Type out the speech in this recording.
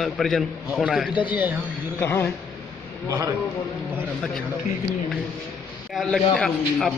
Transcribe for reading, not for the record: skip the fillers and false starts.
परिजन कौन आया? पिताजी आए हैं। कहाँ है? बाहर है। बाहर। अच्छा, ठीक नहीं है। क्या लगता है आप?